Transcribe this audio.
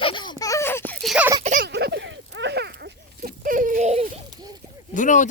누나.